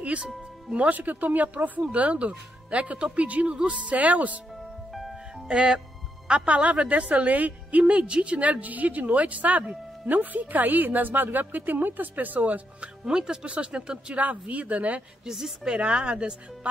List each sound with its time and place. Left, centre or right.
0.7 s speech: right
5.5 s speech: right
7.8 s speech: right
13.0 s speech: centre
14.1 s speech: right
15.3 s speech: centre
15.6 s speech: right